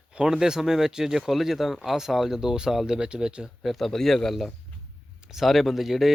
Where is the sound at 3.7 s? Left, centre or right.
Centre.